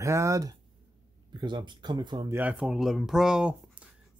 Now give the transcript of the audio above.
Had, because I'm coming from the iPhone 11 Pro.